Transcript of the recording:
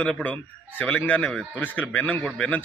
శివలింగాన్ని తురుష్కులు భిన్నం.